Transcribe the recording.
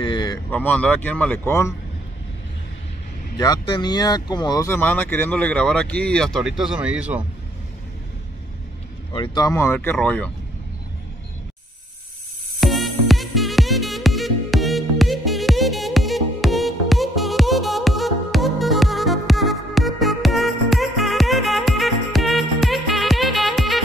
Vamos a andar aquí en Malecón. Ya tenía como 2 semanas queriéndole grabar aquí y hasta ahorita se me hizo. Ahorita vamos a ver qué rollo.